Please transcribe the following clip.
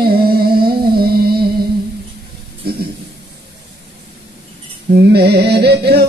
मेरे।